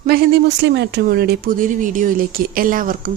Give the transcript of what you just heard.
മെഹന്തി മുസ്ലിം മാട്രിമോണിയുടെ പുതിയൊരു വീഡിയോയിലേക്ക് എല്ലാവർക്കും.